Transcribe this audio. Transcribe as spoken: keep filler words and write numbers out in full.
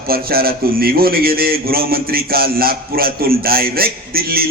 प्रचारातून निघून गेले. गृहमंत्री काल नागपुरातून डायरेक्ट दिल्ली.